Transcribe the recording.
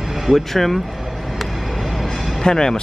Wood trim, panorama.